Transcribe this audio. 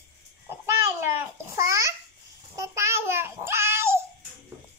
กระต่ายหน่อยฟ้ากระต่ายหน่อยใจ